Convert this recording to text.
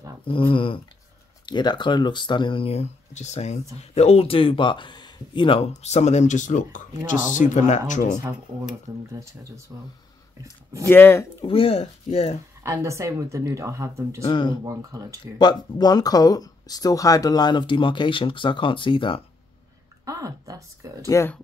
Yeah, that colour looks stunning on you. Just saying. They all do, but you know, some of them just look just super natural. I'll just have all of them glittered as well. Yeah. And the same with the nude, I'll have them just all one colour too. But one coat still hide the line of demarcation because I can't see that. Ah, that's good. Yeah.